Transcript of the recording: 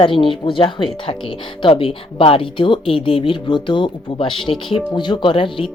তারিণীর পূজা হয়ে থাকে। তবে বাড়িতেও এই দেবীর ব্রত উপবাস রেখে পুজো করার রীতি।